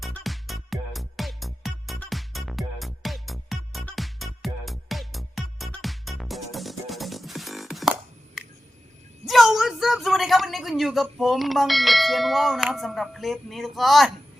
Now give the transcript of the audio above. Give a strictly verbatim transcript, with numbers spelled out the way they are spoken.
Yo, what's up? สวัสดีครับวันนี้คุณอยู่กับผมบังเอียดเซียนว่าวนะครับสำหรับคลิปนี้ทุกคน